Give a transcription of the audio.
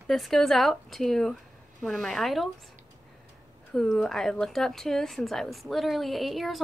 This goes out to one of my idols, who I have looked up to since I was literally 8 years